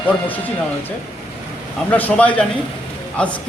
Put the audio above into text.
কর্মসূচি নেওয়া হয়েছে। আমরা সবাই জানি আজকে।